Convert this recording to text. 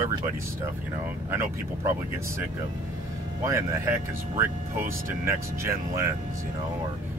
Everybody's stuff, you know. I know people probably get sick of, why in the heck is Rick posting NexGenLens, you know, or